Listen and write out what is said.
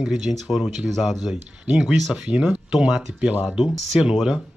Ingredientes foram utilizados aí: linguiça fina, tomate pelado, cenoura,